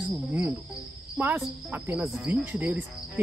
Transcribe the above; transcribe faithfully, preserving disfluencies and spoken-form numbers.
No mundo, mas apenas vinte deles.